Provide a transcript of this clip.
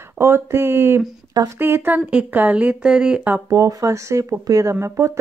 ότι αυτή ήταν η καλύτερη απόφαση που πήραμε ποτέ.